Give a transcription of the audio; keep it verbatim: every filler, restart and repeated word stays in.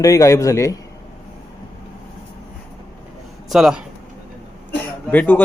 मंडळी गायब झाली. चला, भेटू.